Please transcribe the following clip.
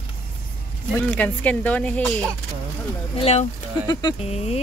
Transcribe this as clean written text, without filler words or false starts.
Kan scan dawn e hei. Hello.